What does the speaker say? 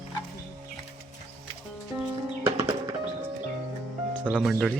चला मंडळी.